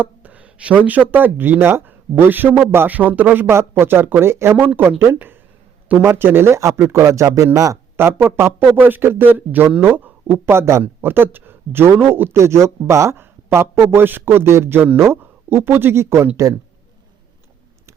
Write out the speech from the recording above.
সহিংসতা, ঘৃণা, বৈষম্য বা সন্ত্রাসবাদ প্রচার করে এমন কন্টেন্ট তোমার চ্যানেলে আপলোড করা যাবে না। তারপর প্রাপ্তবয়স্কদের জন্য উপাদান, অর্থাৎ যৌন উত্তেজক বা প্রাপ্তবয়স্কদের জন্য উপযোগী কন্টেন্ট।